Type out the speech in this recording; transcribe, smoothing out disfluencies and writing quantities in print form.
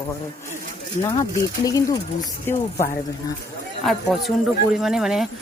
না দেখলে কিন্তু বুঝতেও পারবে না। আর প্রচণ্ড পরিমাণে মানে।